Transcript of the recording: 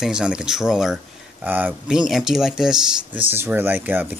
Things on the controller. Being empty like this, this is where like